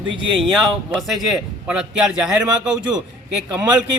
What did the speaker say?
મોદીજી અહીંયા વસે છે, પણ અત્યારે જાહેરમાં કહું છું કે કમલ કી.